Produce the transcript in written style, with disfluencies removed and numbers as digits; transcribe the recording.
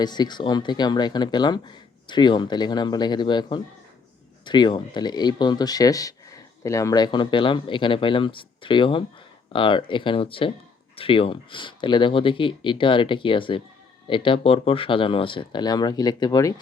6 ohm থেকে আমরা এখানে পেলাম 3 ওহম। তাহলে এখানে আমরা লিখে দিব এখন 3 ওহম। তাহলে এই পর্যন্ত শেষ। তাহলে আমরা এখনও পেলাম, এখানে পাইলাম 3 ওহম আর এখানে হচ্ছে 3 ওহম। তাহলে দেখো দেখি এটা আর এটা কি আছে, এটা পরপর সাজানো আছে। তাহলে আমরা কি লিখতে পারি?